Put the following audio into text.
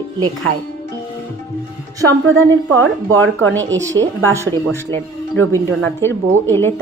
লেখায়। সম্প্রদানের পর বর কনে এসে বাসরে বসলেন। রবীন্দ্রনাথের বউ এলে।